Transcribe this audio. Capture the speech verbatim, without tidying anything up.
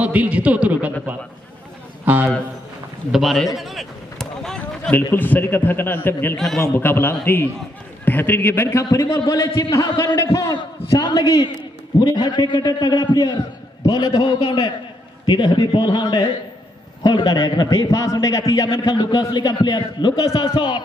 दिल जीतो उतरो कर तकवा। और दोबारे बिल्कुल सही कथा कना अंतिम नेल खान नुआ मुकाबला दी बेहतरीन के मेनखान परिमल बॉले चिप लहा कर ओंडे खन साम लगी पूरे हर टेकटे तगड़ा प्लेयर बॉले दहो का ओंडे तीन हबी बॉल हा ओंडे होल्ड दाड़े कना बेफास ओंडे गाती या मेनखान लुकास लेकान प्लेयर लुकास शॉट।